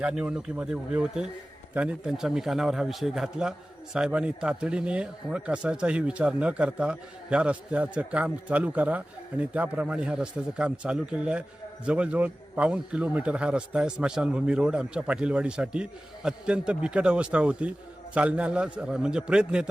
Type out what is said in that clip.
या निवडणुकीमध्ये उभे होते. त्यांनी त्यांच्या मी कानावर हा विषय घातला. साहेबांनी तातडीने कसाचाही विचार न करता ह्या रस्त्याचं काम चालू करा आणि त्याप्रमाणे ह्या रस्त्याचं काम चालू केलेलं आहे. जवळजवळ 0.75 किलोमीटर हा रस्ता आहे. स्मशानभूमी रोड आमच्या पाटीलवाडीसाठी अत्यंत बिकट अवस्था होती. चालण्याला म्हणजे प्रेत नेता.